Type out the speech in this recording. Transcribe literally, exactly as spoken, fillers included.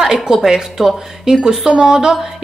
È coperto in questo modo.